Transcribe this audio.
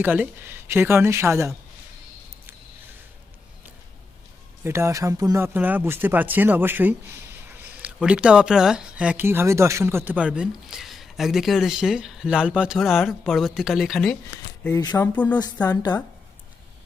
কালে সেই কারণে সাদা। এটা সম্পূর্ণ আপনারা বুঝতে পারছেন অবশ্যই। ওদিকটাও আপনারা একইভাবে দর্শন করতে পারবেন। একদিকে রয়েছে লাল পাথর, আর পরবর্তীকালে এখানে এই সম্পূর্ণ স্থানটা।